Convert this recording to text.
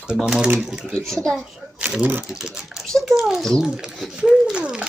Хай мама рульку туди кине. Що далі? Рульку кидай. Що далі? Рульку кидай. Не надо.